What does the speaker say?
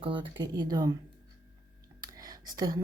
Щиколотки і до стегна.